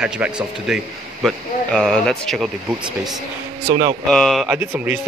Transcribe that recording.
Hatchbacks of today. But let's check out the boot space. So now, I did some research.